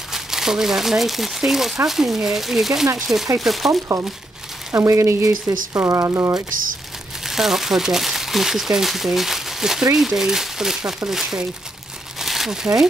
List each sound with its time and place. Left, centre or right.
0.1 s speech: centre
4.7 s speech: right
7.2 s speech: centre
12.2 s crumpling: centre